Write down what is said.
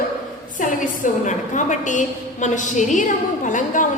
సెలవిస్తూ ఉన్నాడు. కాబట్టి మన శరీరము బలంగా.